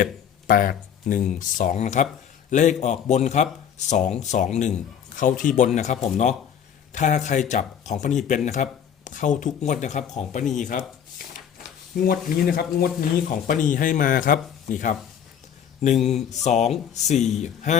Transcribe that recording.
7812 นะครับ เลขออกบนครับ 221 เข้าที่บนนะครับผมเนาะถ้าใครจับของปนีเป็นนะครับ เข้าทุกงวดนะครับของปนีครับ งวดนี้นะครับ งวดนี้ของปนีให้มาครับนี่ครับ 1 2 4 5